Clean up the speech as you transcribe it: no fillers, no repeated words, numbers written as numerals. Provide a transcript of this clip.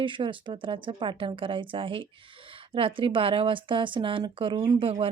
स्तोत्राचं पाठन करायचं आहे. रात्री 12 वाजता स्नान करून भगवान.